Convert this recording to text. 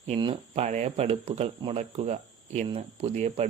ഇന്ന് പഴയ പഠിപ്പുകൾ മുടക്കുക, ഇന്ന് പുതിയ.